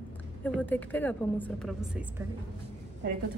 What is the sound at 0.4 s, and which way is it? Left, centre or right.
A woman's voice, centre.